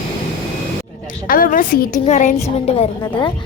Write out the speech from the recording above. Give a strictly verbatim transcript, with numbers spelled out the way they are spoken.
അപ്പോൾ നമ്മൾ seating arrangement വരുന്നത്.